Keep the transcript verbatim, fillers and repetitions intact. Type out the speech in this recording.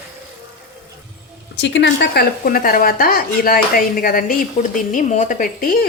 Chicken అంతా కలుపుకున్న తర్వాత ఇలా అయితే అయింది కదండి. ఇప్పుడు దీన్ని మూత పెట్టి.